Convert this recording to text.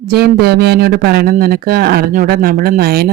ജയൻ ദേവയാനിയോട് പറയണം, നിനക്ക് അറിഞ്ഞൂടാ, നമ്മൾ നയന.